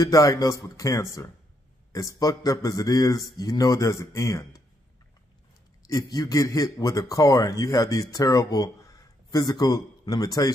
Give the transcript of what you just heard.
You're diagnosed with cancer. As fucked up as it is, you know there's an end. If you get hit with a car and you have these terrible physical limitations,